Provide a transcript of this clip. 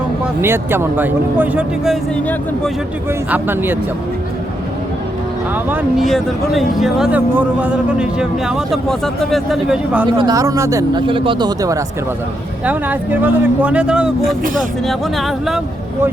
নিয়ত কেমন ভাই? উনি 65 কয়েছে, ইনি একজন 65 কয়েছে। আপনার নিয়ত কেমন? আমার নিয়ে তোর কোনো হিসেব আছে? গরু বাজার কোনো হিসেব নেই। আমার তো 75 বেচতালি বেশি ভালো। একটু ধারণা দেন আসলে কত হতে পারে আজকের বাজার। এখন আজকের বাজারে কনে দাঁড়াবে বলতে পারছি না। এখন আসলাম।